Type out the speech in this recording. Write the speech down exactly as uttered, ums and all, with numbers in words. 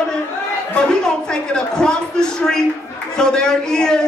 But we gonna take it across the street, so there is.